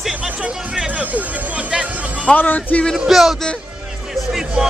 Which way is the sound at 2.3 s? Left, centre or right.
Left.